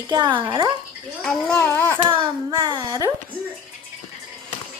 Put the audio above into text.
겨라. 안돼. 섬마루.